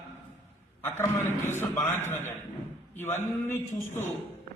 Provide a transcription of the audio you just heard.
అక్రమమైన కేసులు బనాయించడం కానీ, ఇవన్నీ చూస్తూ.